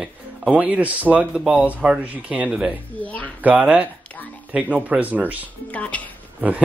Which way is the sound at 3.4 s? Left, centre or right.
Right.